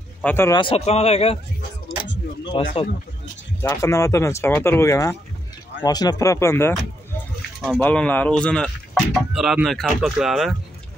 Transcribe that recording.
Motor расход qanaqa, aka? Расход. Yaqinda motordan chiqqan motor bo'lgan, ha? Mashina propanda. Ballonlari o'zini родной kalpaklari.